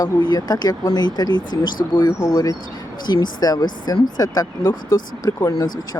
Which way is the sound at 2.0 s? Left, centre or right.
Left.